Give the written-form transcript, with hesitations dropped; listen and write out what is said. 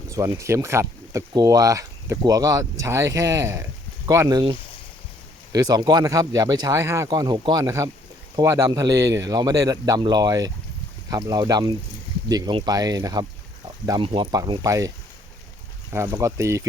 ส่วนเข็มขัดตะกั่วก็ใช้แค่ก้อนหนึ่ง หรือ 2 ก้อนนะครับ อย่าไปใช้ 5 ก้อน 6 ก้อนนะครับ เพราะว่าดำทะเลเนี่ยเราไม่ได้ดำลอย ครับ เราดำดิ่งลงไปนะครับ ดำหัวปักลงไป นะครับแล้วก็ตี